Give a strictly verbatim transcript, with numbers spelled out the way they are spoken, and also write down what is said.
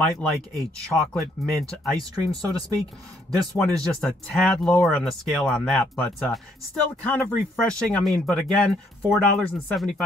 Might like a chocolate mint ice cream, so to speak. This one is just a tad lower on the scale on that, but uh, still kind of refreshing. I mean, but again, four dollars and seventy-five